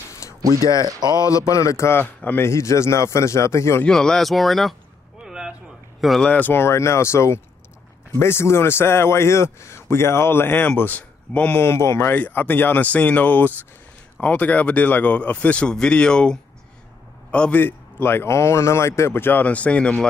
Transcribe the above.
We got all up under the car. I mean, he just now finishing. I think you on the last one right now? On the last one. You on the last one right now. So basically on the side right here, we got all the ambers. Boom, boom, boom, right? I think y'all done seen those. I don't think I ever did like an official video of it, like on and nothing like that, but y'all done seen them.